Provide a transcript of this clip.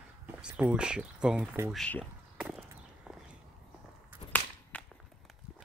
It's bullshit. Phone bullshit.